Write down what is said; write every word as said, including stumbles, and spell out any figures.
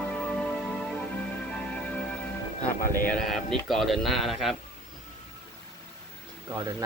ภาพมาแล้วนะครับ นี่กอเดินหน้านะครับ กอเดินหน้า